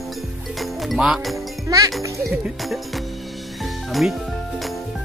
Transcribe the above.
Ma. Ma. Ami.